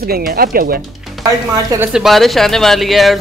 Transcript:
गई हैं, अब क्या हुआ है? आज माशाल्लाह से बारिश आने वाली है और।